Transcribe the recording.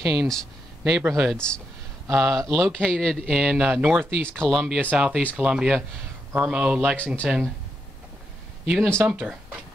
Canes neighborhoods located in Northeast Columbia, Southeast Columbia, Irmo, Lexington, even in Sumter.